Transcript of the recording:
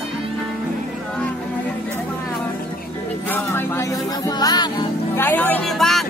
Bang, gayo ini bang.